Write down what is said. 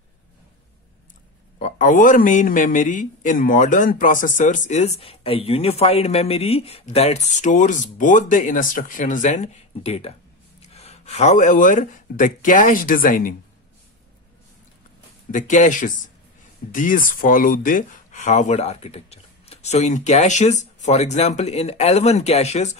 Our main memory in modern processors is a unified memory that stores both the instructions and data. However, the cache designing, the caches, these follow the Harvard architecture. So in caches, for example, in L1 caches,